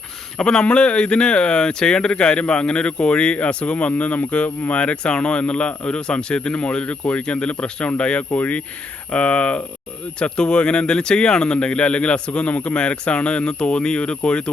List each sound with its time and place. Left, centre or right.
0.3 s speech: centre